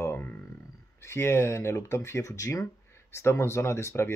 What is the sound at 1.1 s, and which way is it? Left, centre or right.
Speech, left.